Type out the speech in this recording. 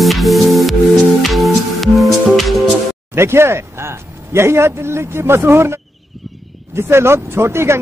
देखिए, यही है दिल्ली की मशहूर, जिसे लोग छोटी गंगा।